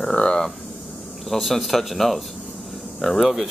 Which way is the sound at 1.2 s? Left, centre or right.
Centre.